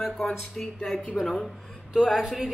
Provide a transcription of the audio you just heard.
मैं कौन सी टाइप की बनाऊँ। तो एक्चुअली।